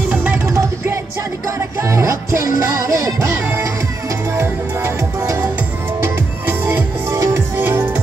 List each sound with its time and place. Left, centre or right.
0.5 s music: right
6.4 s music: right
7.2 s music: right